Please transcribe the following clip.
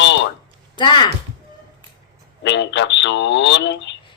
ด จ้า 1 กับ 0